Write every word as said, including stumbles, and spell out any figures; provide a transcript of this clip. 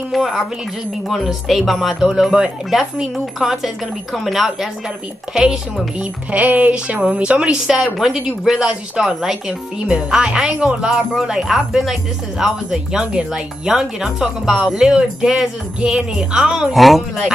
Anymore. I really just be wanting to stay by my dolo, but definitely new content is gonna be coming out. You just gotta be patient with me. Be patient with me. Somebody said, when did you realize you start liking females? I, I ain't gonna lie, bro. Like, I've been like this since I was a youngin'. Like, youngin'. I'm talking about Lil Dez was getting it on. Huh? You like,